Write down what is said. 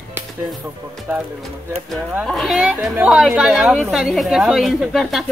Usted insoportable, como siempre, ¿verdad? ¿Qué? Ay, Calagüita, dije que soy insoportable.